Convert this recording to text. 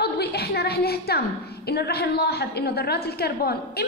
العضوي إحنا رح نهتم انه رح نلاحظ انه ذرات الكربون.